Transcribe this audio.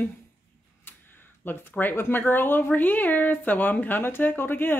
Looks great with my girl over here, so I'm kind of tickled again.